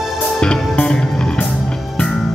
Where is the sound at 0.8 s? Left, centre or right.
Left.